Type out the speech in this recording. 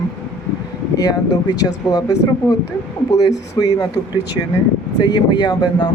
Я довгий час була без роботи, були свої на то причини. Це є моя вина.